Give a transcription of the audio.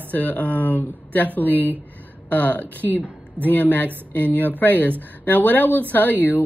To definitely keep DMX in your prayers. Now, what I will tell you,